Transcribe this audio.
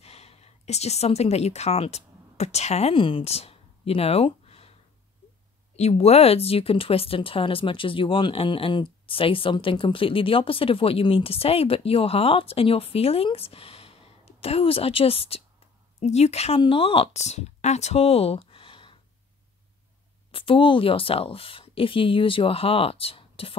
It's just something that you can't pretend, you know? Your words you can twist and turn as much as you want and say something completely the opposite of what you mean to say, but your heart and your feelings, those are just, you cannot at all fool yourself if you use your heart to